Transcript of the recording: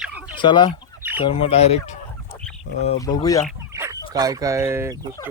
चला तर मग डायरेक्ट बघूया काय काय गोष्टी.